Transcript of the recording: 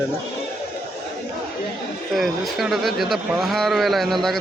So చూసుకున్నట్టయితే జత 16,500 దాకా.